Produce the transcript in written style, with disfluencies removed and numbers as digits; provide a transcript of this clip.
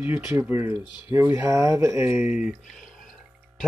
YouTubers, here we have a